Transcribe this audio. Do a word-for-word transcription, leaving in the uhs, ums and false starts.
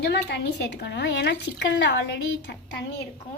கொஞ்சமாக தண்ணி சேர்த்துக்கணும், ஏன்னா சிக்கனில் ஆல்ரெடி த தண்ணி இருக்கும்.